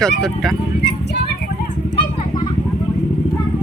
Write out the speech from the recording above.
চত্বরটা।